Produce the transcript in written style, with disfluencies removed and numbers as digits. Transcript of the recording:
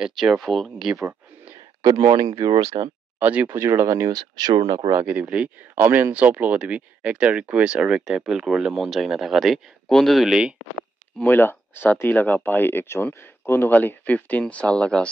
a cheerful giver. Good morning, viewers khan. Aji phujur laga news shuru na kura age te bile apni khan sob logot te bi ekta request aru ekta appeal kuribole mon jai kena thaka te, kuntu tu hoile moi la sathi laga bhai ekjon, kuntu khali 15 sal laga ase.